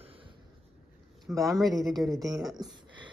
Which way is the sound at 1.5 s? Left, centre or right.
Centre.